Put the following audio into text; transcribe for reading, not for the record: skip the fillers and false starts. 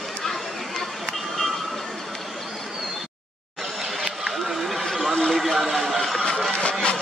माल लेके आ रहा है।